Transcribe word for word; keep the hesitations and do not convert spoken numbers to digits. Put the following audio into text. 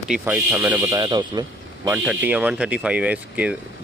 Thirty five था, मैंने बताया था उसमें वन थर्टी या one thirty five है इसके।